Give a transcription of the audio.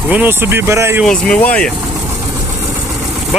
Воно собі бере його, змиває.